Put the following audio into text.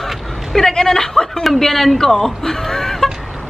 Pinag-ano na ako ng biyanan ko.